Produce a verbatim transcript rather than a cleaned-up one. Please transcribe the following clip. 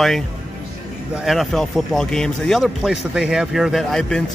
The N F L football games. The other place that they have here that I've been to.